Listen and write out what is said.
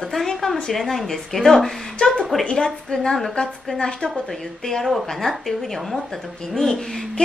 大変かもしれないんですけど、ちょっとこれイラつくな、ムカつくな、一言言ってやろうかなっていうふうに思った時に、